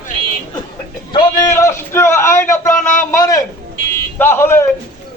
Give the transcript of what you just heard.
যদি রাষ্ট্রীয় আইন আপনারা না মানেন, তাহলে।